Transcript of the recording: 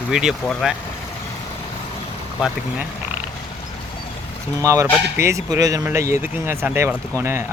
Video போடுறேன், பார்த்துக்குங்க. சும்மா அவரை பற்றி பேசி பிரயோஜனம் இல்லை. எதுக்குங்க சண்டையை வளர்த்துக்கோன்னு.